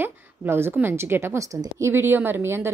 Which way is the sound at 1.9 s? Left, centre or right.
Right.